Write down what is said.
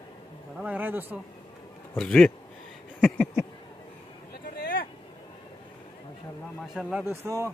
बड़ा लग रहा है दोस्तों। अरे माशाल्लाह माशाल्लाह दोस्तों।